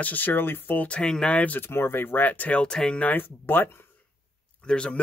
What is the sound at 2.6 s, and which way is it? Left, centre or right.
Speech, centre.